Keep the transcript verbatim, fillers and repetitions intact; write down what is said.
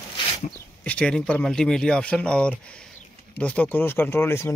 Steering पर multimedia option और दोस्तों क्रूज कंट्रोल इसमें।